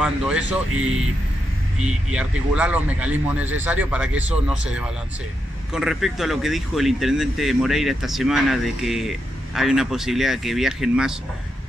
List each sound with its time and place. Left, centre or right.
0.0 s speech: centre